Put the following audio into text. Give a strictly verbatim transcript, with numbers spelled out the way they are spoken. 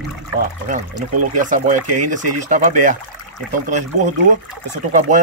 Ó, tá vendo? Eu não coloquei essa boia aqui ainda, esse registro estava aberto. Então transbordou, eu só tô com a boia.